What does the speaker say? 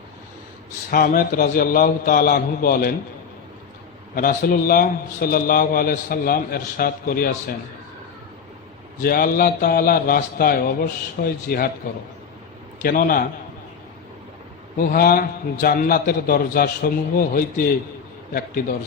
সামেত রাজিয়াল্লাহু তাআলা আনহু বলেন, রাসূলুল্লাহ সাল্লাল্লাহু আলাইহি সাল্লাম এরশাদ করিয়াছেন যে আল্লাহ তাআলার রাস্তায় অবশ্যই জিহাদ করো, কেননা উহা জান্নাতের দরজাসমূহ হইতে একটি দরজা।